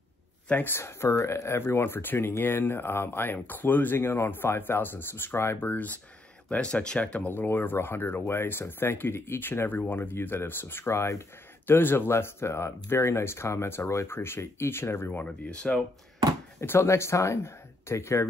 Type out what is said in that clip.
Thanks for everyone for tuning in. I am closing in on 5,000 subscribers. Last I checked, I'm a little over 100 away. So thank you to each and every one of you that have subscribed. Those have left very nice comments. I really appreciate each and every one of you. So until next time, take care.